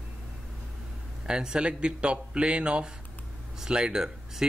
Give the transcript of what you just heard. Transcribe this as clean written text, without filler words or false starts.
And select the top plane of slider. See,